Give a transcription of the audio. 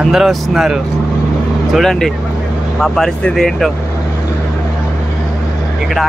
అందరూ వస్తున్నారు. చూడండి మా పరిస్థితి ఏంటో. ఇక్కడ.